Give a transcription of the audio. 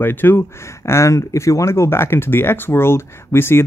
2. And if you want to go back into the X world, we see